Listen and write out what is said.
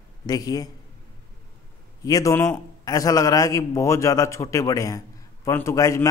देखिए ये दोनों ऐसा लग रहा है कि बहुत ज़्यादा छोटे बड़े हैं, परंतु गाइज मैं।